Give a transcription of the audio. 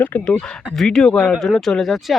কিন্তু ভিডিও করার জন্য চলে যাচ্ছে।